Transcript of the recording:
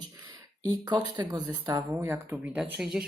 I kod tego zestawu, jak tu widać, 60.